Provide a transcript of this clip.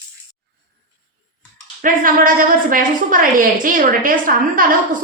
Friends, நம்மளோட ஜவ்வரிசி பாயாசம் super ready ஆயிடுச்சு. இதோட டேஸ்ட் அந்த அளவுக்கு.